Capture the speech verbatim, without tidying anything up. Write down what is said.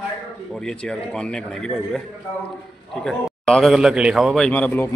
और ये चेयर दुकान ने बनेगी भाई उरे, ठीक है। आगे गल्ला के लिखा हुआ भाई हमारा ब्लॉक।